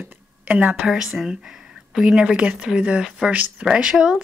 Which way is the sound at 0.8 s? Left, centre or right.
Centre.